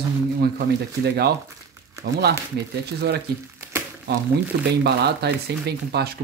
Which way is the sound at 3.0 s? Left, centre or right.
Right.